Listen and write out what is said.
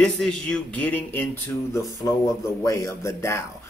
This is you getting into the flow of the way of the Tao.